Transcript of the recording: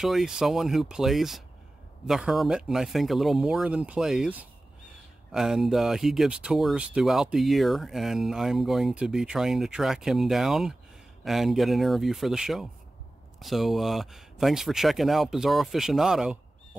Someone who plays the hermit, and I think a little more than plays. And he gives tours throughout the year, and I'm going to be trying to track him down and get an interview for the show. So thanks for checking out Bizarro Aficionado.